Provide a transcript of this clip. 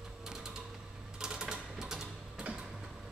(no speech)